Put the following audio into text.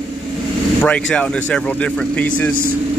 Breaks out into several different pieces.